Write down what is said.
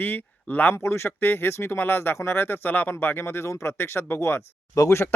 लांब पडू शकते, हेच मी तुम्हाला आज दाखवणार आहे. तर चला, आपण बागेमध्ये जाऊन प्रत्यक्षात बघू. आज बघू शकता.